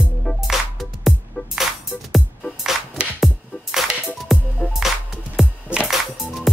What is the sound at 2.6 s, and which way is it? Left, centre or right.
Music, centre.